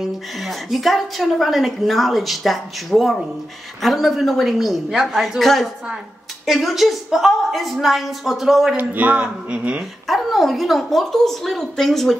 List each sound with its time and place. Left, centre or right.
0.0 s a woman's voice: centre
8.7 s speech: right
9.8 s a woman's voice: centre